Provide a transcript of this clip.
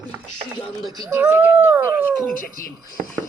Şu yandaki gezegenden biraz kum çekeyim.